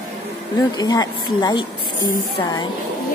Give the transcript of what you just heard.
Look, it has lights inside.